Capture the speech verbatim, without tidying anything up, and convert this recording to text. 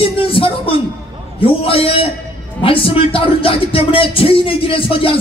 있는 사람은 여호와의 말씀을 따른 자이기 때문에 죄인의 길에 서지 않습니다.